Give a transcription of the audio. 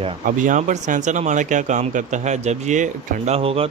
अब यहाँ पर सेंसर हमारा क्या काम करता है, जब ये ठंडा होगा।